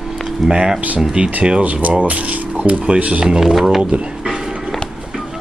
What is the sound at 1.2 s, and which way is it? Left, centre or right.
Speech, right.